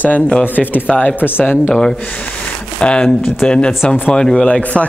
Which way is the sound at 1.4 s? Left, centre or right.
Left.